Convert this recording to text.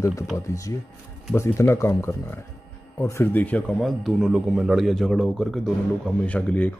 दबा दीजिए। बस इतना काम करना है और फिर देखिए कमाल, दोनों लोगों में लड़ाई या झगड़ा होकर के दोनों लोग हमेशा के लिए एक।